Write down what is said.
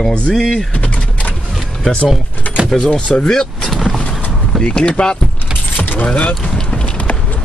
Allons-y. Faisons ça vite. Les clés pattes. Voilà.